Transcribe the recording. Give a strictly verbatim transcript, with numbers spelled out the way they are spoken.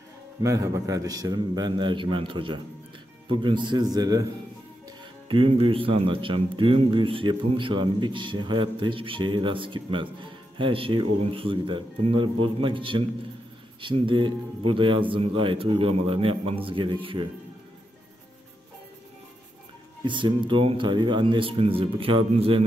Merhaba kardeşlerim, ben Ercüment Hoca. Bugün sizlere düğün büyüsünü anlatacağım. Düğün büyüsü yapılmış olan bir kişi hayatta hiçbir şeye rast gitmez. Her şey olumsuz gider. Bunları bozmak için şimdi burada yazdığımız ayet uygulamalarını yapmanız gerekiyor. İsim, doğum tarihi ve anne isminizi bu kağıdın üzerine